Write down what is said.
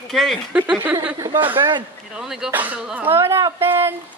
Cake! Come on, Ben. It'll only go for so long. Blow it out, Ben.